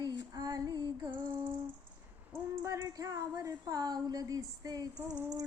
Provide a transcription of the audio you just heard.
आली ग. उंबरठ्यावर पाऊल दिसते कोण.